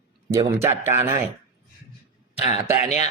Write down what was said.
เดี๋ยวผมจัดการให้ แต่อันเนี้ย